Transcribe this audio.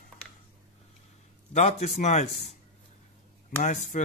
That is nice. Nice.